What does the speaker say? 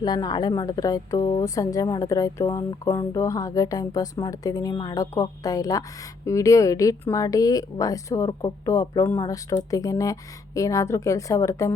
ಇಲ್ಲ ನಾಳೆ ಮಾಡಿದ್ರಾಯ್ತು, ಸಂಜೆ ಮಾಡಿದ್ರಾಯ್ತು ಅಂದ್ಕೊಂಡು ಹಾಗೆ ಟೈಮ್ ಪಾಸ್ ಮಾಡ್ತಿದ್ದೀನಿ. ಮಾಡೋಕ್ಕೂ ಆಗ್ತಾಯಿಲ್ಲ. ವಿಡಿಯೋ ಎಡಿಟ್ ಮಾಡಿ ವಾಯ್ಸ್ ಓವರ್ ಕೊಟ್ಟು ಅಪ್ಲೋಡ್ ಮಾಡೋಷ್ಟೊತ್ತಿಗೆ ಏನಾದರೂ ಕೆಲಸ ಬರುತ್ತೆ.